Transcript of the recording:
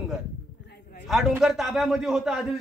हा डोंगर ताब्यामध्ये होता आदिल.